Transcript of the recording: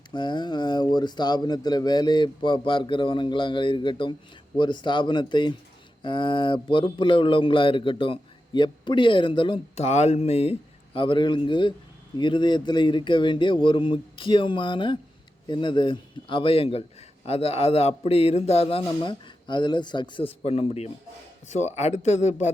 ஒரு ஸ்தாபனத்தில் வேலையை பார்க்கிறவங்களாக இருக்கட்டும், ஒரு ஸ்தாபனத்தை பொறுப்பில் உள்ளவங்களாக இருக்கட்டும், எப்படியா இருந்தாலும் தாழ்மை அவர்களுக்கு இருதயத்தில் இருக்க வேண்டிய ஒரு முக்கியமான என்னது அவயங்கள். அது அப்படி இருந்தால் தான் நம்ம அதில் சக்ஸஸ் பண்ண முடியும். ஸோ அடுத்தது.